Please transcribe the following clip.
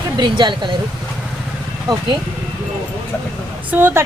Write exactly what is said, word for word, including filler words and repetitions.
Brinjal colour, okay. So.